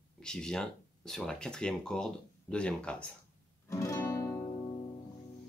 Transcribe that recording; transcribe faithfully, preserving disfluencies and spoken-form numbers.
qui vient sur la quatrième corde, deuxième case.